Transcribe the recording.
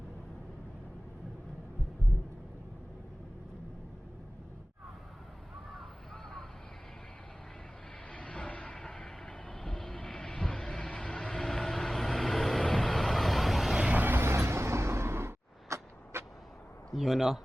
Yun, oh.